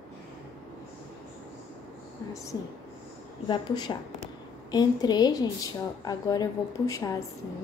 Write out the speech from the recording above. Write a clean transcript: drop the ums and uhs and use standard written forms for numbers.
Assim. E vai puxar. Entrei, gente, ó. Agora eu vou puxar assim.